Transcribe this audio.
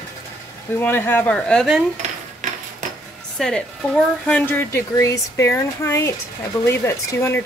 We want to have our oven set at 400 degrees Fahrenheit. I believe that's 200